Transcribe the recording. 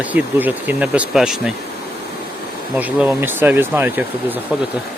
Захід дуже такий небезпечний. Можливо, місцеві знають, як туди заходити.